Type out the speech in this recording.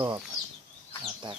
อบ แตก